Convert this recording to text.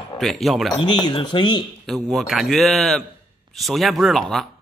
对，要不了。你的意思存疑？我感觉，首先不是老的。